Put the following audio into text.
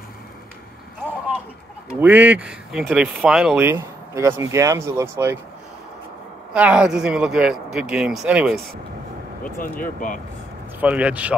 Weak. Today, finally. They got some gams, it looks like. Ah, it doesn't even look at good games. Anyways. What's on your box? It's funny we had